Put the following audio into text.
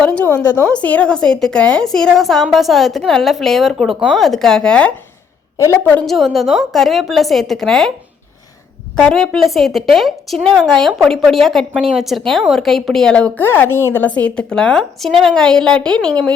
பொரிஞ்சு வந்ததும் சீரகம் சேர்த்துக்கிறேன். சீரகம் சாம்பார் சாதத்துக்கு நல்ல ஃப்ளேவர் கொடுக்கும், அதுக்காக. எல்லாம் பொரிஞ்சு வந்ததும் கருவேப்பிலை சேர்த்துக்கிறேன். கருவேப்பிலை சேர்த்துட்டு சின்ன வெங்காயம் பொடி பொடியாக கட் பண்ணி வச்சுருக்கேன், ஒரு கைப்பிடி அளவுக்கு, அதையும் இதில் சேர்த்துக்கலாம். சின்ன வெங்காயம் இல்லாட்டி நீங்கள்